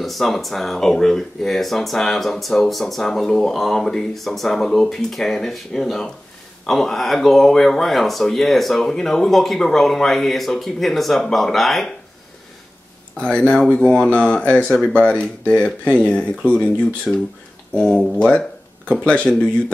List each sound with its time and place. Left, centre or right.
0.0 s speech: centre
13.2 s speech: centre
14.7 s speech: centre
15.0 s speech: centre
17.1 s speech: centre
17.7 s speech: centre